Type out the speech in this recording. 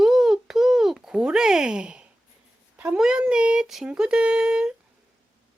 푸, 고래. 다 모였네, 친구들.